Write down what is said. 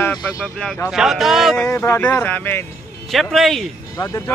Pagbablog. Shout out! Brother. Sa amin. Chef Ray! Brother Joe.